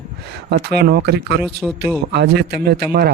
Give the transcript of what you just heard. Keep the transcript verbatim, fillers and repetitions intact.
અથવા નોકરી કરો છો તો આજે તમે તમારા.